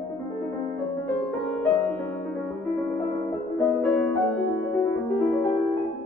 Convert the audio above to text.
(no speech)